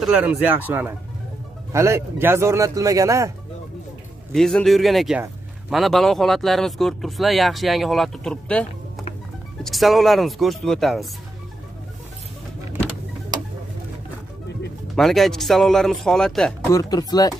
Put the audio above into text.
Yaxshi mana. Hali gaz o'rnatilmagan, ha? Benzinda yurgan ekan. Mana balon holatlarimiz ko'rib turibsizlar, yaxshi yangi holatda turibdi. Ichki salonlarimizni ko'rsatib o'tamiz. Mana ichki salonlarimiz holati ko'rib turibsizlar.